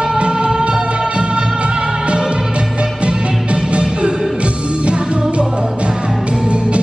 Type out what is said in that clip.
让我看。